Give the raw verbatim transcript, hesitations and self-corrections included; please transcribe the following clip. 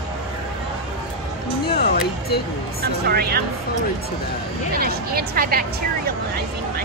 No, I didn't. So I'm sorry, I'm forward to that. Finish antibacterializing my